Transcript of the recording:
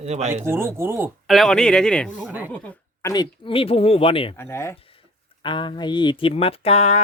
อันนี้กูรู้ กูรู้ แล้วอันนี้เด้ที่นี่ อันนี้มีผู้ฮู้บ่นี่ อันไหน อ้ายที่มัดกา